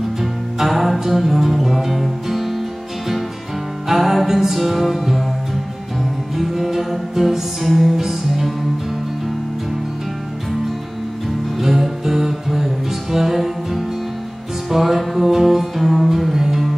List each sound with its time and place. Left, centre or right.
0.2 s music: centre
3.9 s music: centre
6.3 s music: centre
11.6 s music: centre